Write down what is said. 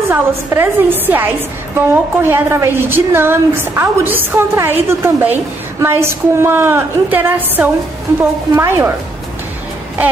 As aulas presenciais vão ocorrer através de dinâmicos, algo descontraído também, mas com uma interação um pouco maior.